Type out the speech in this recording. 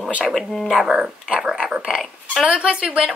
Which I would never, ever, ever pay. Another place we went